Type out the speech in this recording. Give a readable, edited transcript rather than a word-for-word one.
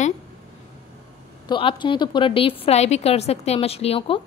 तो आप चाहें तो पूरा डीप फ्राई भी कर सकते हैं मछलियों को।